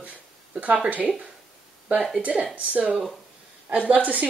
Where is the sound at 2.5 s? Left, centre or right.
Right.